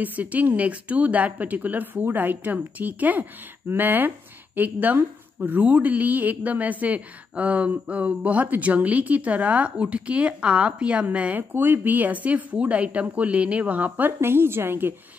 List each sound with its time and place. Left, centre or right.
0.0 s a woman's voice: right